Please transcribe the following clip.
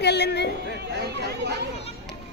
వెళ్ళింది.